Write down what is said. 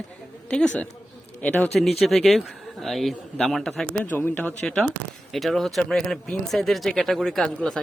ঠিক আছে? এটা হচ্ছে নিচে থেকে এই দামানটা থাকবে, জমিনটা হচ্ছে এটা। এটারও হচ্ছে আপনার এখানে বিন সাইজের যে ক্যাটাগরি কাজগুলো থাকে।